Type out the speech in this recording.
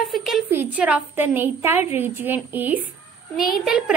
Geographical feature of the Neithal region is Neithal.